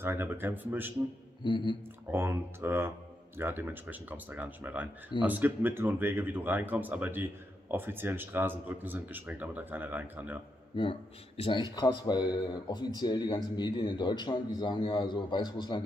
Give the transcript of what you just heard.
Rainer bekämpfen möchten. Und ja, dementsprechend kommst du da gar nicht mehr rein. Also es gibt Mittel und Wege, wie du reinkommst, aber die offiziellen Straßenbrücken sind gesprengt, damit da keiner rein kann, ja. Ja, ist ja echt krass, weil offiziell die ganzen Medien in Deutschland, die sagen ja so, Weißrussland.